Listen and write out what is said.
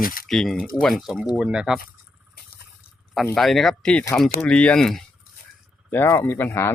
กิ่งอ้วนสมบูรณ์นะครับ ท่านใดนะครับที่ทำทุเรียน แล้วมีปัญหา